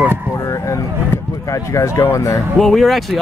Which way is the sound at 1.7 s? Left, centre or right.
Left.